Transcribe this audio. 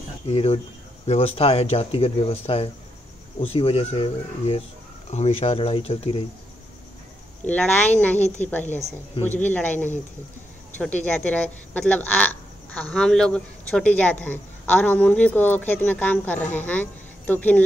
ये जो व्यवस्था है, जातिगत व्यवस्था है, उसी वजह से ये हमेशा लड़ाई चलती रही। लड़ाई नहीं थी पहले से, कुछ भी लड़ाई नहीं थी। छोटी जाति रहे, मतलब हम लोग छोटी जात हैं और हम उन्हीं को खेत में काम कर रहे हैं, तो फिर।